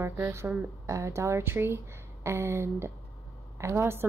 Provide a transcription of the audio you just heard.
Marker from Dollar Tree, and I lost some.